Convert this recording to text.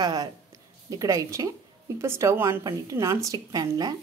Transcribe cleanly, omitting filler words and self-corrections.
Liquid ஆகிடுச்சு. இப்போ stove on பண்ணிவிட்டு நான்ஸ்டிக் பேனில்.